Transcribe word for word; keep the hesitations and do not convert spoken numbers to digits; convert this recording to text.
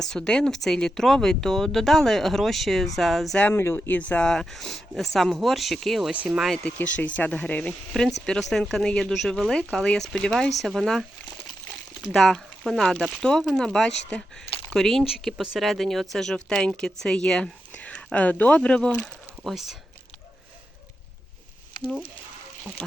Один в цей літровий, то додали гроші за землю і за сам горщик, і ось і маєте ті шістдесят гривень. В принципі, рослинка не є дуже велика, але я сподіваюся, вона, да, вона адаптована, бачите, корінчики посередині, оце жовтеньке, це є добриво. Ось. Ну, опа.